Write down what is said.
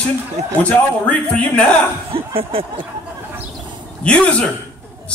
Which I will read for you now. User.